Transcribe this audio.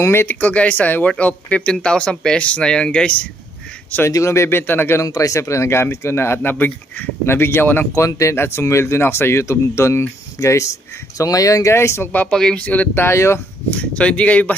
Yung mythic ko guys ay worth of 15,000 pesos na yan guys. So hindi ko na bebenta na ganong price, syempre nagamit ko na at nabigyan ko ng content at sumweldo na ako sa YouTube doon guys. So ngayon guys, magpapagames ulit tayo. So hindi kayo